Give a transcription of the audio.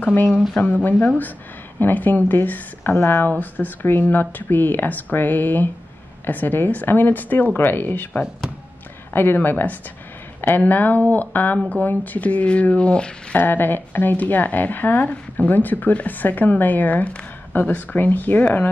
Coming from the windows, and I think this allows the screen not to be as gray as it is. I mean, it's still grayish, but I did my best. And now I'm going to do an idea Ed had. I'm going to put a second layer of the screen here. I don't know.